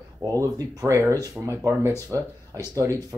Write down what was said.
all of the prayers for my bar mitzvah. I studied for